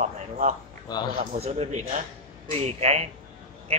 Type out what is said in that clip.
Này đúng không? Vâng. Và một số đơn vị nữa thì cái.